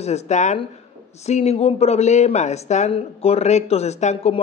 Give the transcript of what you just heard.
Están sin ningún problema, están correctos, están como